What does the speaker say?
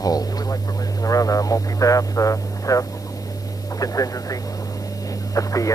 Hold. We would like permission to run a multipath test contingency. SP.